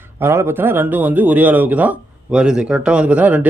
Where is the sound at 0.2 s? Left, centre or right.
Centre.